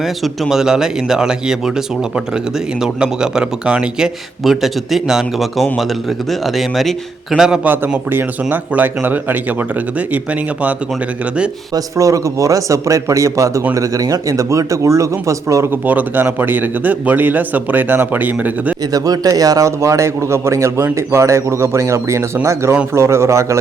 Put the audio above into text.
சுற்று மதிலால் இந்த அழகிய வீடு சூழப்பட்டிருக்குது. இந்த உண்டமுக பரப்பு காணிக்க வீட்டை சுற்றி நான்கு பக்கமும் மதில் இருக்குது. அதே மாதிரி கிணறை பார்த்தோம் அப்படின்னு சொன்னால் குழாய் கிணறு அடிக்கப்பட்டிருக்குது. இப்போ நீங்கள் பார்த்து கொண்டிருக்கிறது ஃபர்ஸ்ட் ஃப்ளோருக்கு போகிற செப்பரேட் படியை பார்த்து கொண்டிருக்கிறீங்க. இந்த வீட்டுக்கு உள்ளுக்கும் ஃபர்ஸ்ட் ஃப்ளோருக்கு போகிறதுக்கான படி இருக்குது. வெளியில் செப்பரேட்டான படியும் இருக்குது. இந்த வீட்டை யாராவது வாடகை கொடுக்க போறீங்க, வேண்டி வாடகை கொடுக்க போறீங்க அப்படின்னு சொன்னால் கிரவுண்ட் ஃப்ளோர் ஒரு ஆட்களுக்கு.